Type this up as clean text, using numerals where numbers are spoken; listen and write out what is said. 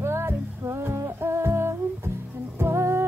Running from and what.